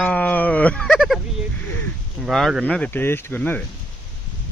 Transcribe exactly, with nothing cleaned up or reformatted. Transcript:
బాగున్నది, టేస్ట్గా ఉన్నది.